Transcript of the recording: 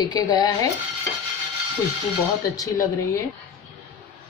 सेके गया है, खुशबू बहुत अच्छी लग रही है।